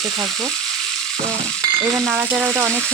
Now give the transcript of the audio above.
থাকবো। তো এবার নাড়াচাড়া ওটা অনেক।